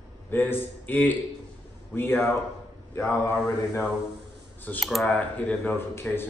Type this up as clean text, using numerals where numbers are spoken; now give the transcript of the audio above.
That's it. We out. Y'all already know. Subscribe, hit that notification.